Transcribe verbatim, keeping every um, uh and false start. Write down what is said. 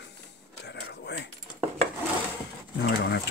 That out of the way. Now I don't have to.